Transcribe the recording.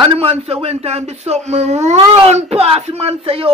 And the man say when time the something run past, the man say, yo,